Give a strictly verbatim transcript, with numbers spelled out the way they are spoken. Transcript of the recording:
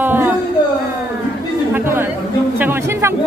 고양이가 느끼지 잠깐만, 잠깐만, 신상.